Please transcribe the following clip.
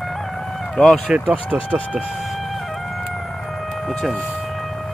রসে toss toss toss toss, বুঝছেন?